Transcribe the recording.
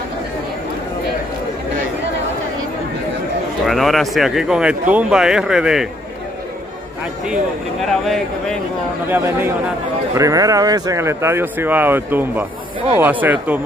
Bueno, ahora sí, aquí con el Tumba RD. Activo, primera vez que vengo, no había venido nada. Primera vez en el Estadio Cibao, el Tumba. ¿Cómo va a ser Tumba?